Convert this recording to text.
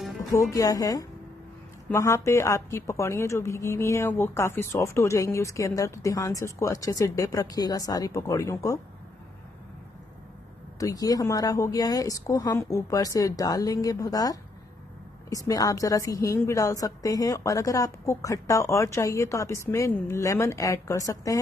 हो गया है। वहाँ पे आपकी पकौड़ियाँ जो भीगी हुई हैं वो काफ़ी सॉफ्ट हो जाएंगी उसके अंदर, तो ध्यान से उसको अच्छे से डिप रखिएगा सारी पकौड़ियों को। तो ये हमारा हो गया है। इसको हम ऊपर से डाल लेंगे बघार। इसमें आप ज़रा सी हींग भी डाल सकते हैं और अगर आपको खट्टा और चाहिए तो आप इसमें लेमन ऐड कर सकते हैं।